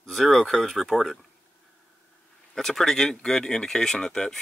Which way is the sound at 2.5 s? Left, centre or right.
Centre.